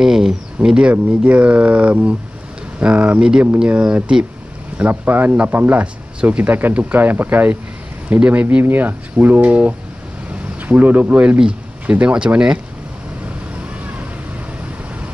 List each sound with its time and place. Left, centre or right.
0.0 s speech: centre
0.6 s speech: right
4.7 s speech: right
6.7 s speech: right
7.0 s speech: right
12.1 s speech: centre